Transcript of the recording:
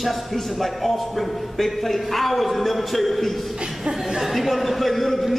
Chess pieces like Offspring. They played hours and never trade a piece. He wanted to play Little.